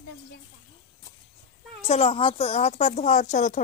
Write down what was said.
चलो हाथ पैर धोआ और चलो थोड़ा।